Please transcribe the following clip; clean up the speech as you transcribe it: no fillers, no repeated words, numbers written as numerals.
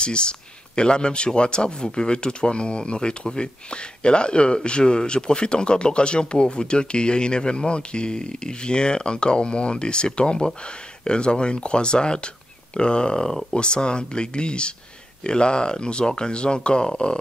6. Et là, même sur WhatsApp, vous pouvez toutefois nous retrouver. Et là, je profite encore de l'occasion pour vous dire qu'il y a un événement qui vient encore au mois de septembre. Et nous avons une croisade au sein de l'église. Et là, nous organisons encore.